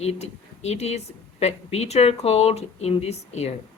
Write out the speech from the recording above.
It is bitter cold in this year.